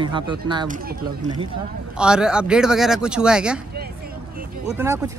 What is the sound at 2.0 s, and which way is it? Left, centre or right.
Speech, centre.